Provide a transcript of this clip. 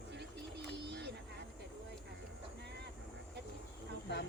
ชีวิตดีๆนะคะมาแต่ด้วยค่ะคุณนาฏแอดชิดเอาไป